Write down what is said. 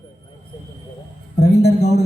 Ravinder Goud.